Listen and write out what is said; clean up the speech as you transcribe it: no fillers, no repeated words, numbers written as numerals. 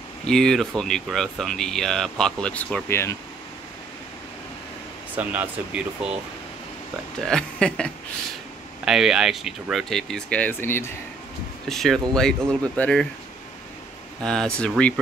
Beautiful new growth on the Apocalypse Scorpion. Some not so beautiful, but I actually need to rotate these guys. They need to share the light a little bit better. This is a Reaper.